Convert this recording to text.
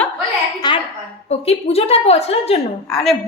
আর ও কি পুজোটা ছেলের জন্য? আরে।